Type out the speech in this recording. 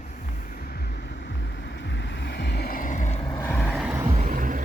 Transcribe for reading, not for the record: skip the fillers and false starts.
(no speech)